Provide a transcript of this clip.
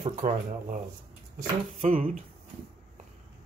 For crying out loud. It's not food.